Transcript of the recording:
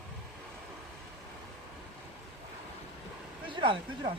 뜨질 않아, 뜨질 않아.